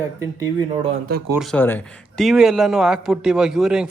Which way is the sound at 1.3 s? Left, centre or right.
Centre.